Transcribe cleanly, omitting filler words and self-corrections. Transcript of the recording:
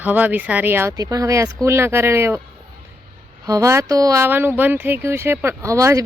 હવા બી સારી આવતી, પણ હવે આ સ્કૂલના કારણે હવા તો આવવાનું બંધ થઈ ગયું છે, પણ અવાજ.